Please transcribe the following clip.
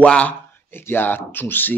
Wa ẹ jẹ́ àtúnṣe.